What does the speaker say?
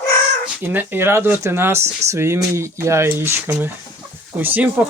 І радувати нас своїми яєчками. Усім пока.